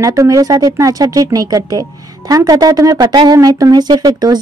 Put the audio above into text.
ना तो मेरे साथ इतना अच्छा ट्रीट नहीं करते। थांग कहता है तुम्हें पता है मैं तुम्हें सिर्फ एक दोस्त।